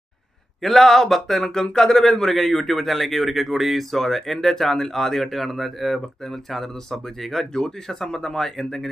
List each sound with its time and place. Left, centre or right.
0.6 s speech: centre
3.9 s speech: centre
7.5 s speech: centre